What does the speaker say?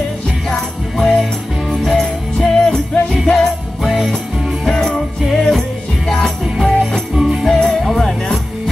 She got the way to move me. Cherry, baby. She got the way to move me. Come on, Cherry. She got the way to move me. All right now.